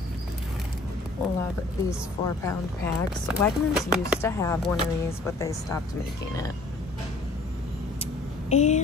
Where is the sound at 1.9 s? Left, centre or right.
Centre.